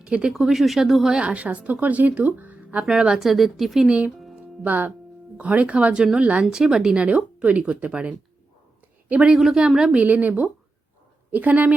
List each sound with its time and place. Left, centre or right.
0.0 s speech: right
0.3 s speech: centre
1.1 s speech: right
2.8 s speech: centre
3.8 s speech: right
4.4 s music: right
5.4 s speech: right
6.5 s speech: centre
6.9 s speech: right
9.3 s speech: centre
9.9 s a woman's voice: right